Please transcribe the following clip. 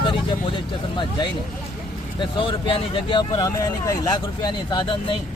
કરી છે પોલીસ સ્ટેશનમાં જઈને તે 100 રૂપિયાની જગ્યા ઉપર અમે એની કંઈ લાખ રૂપિયાની સાધન નહીં.